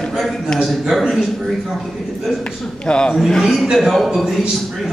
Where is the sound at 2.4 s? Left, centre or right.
Centre.